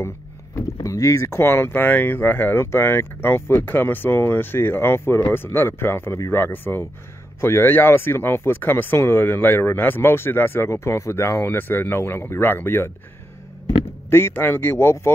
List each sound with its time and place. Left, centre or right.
0.6 s speech: left
14.1 s speech: left